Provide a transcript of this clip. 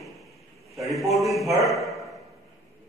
The reporting verb.